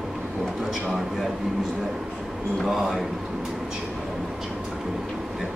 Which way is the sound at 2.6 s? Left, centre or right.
Centre.